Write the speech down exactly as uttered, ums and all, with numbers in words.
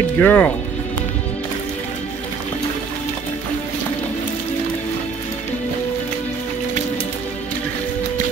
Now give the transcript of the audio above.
Girl.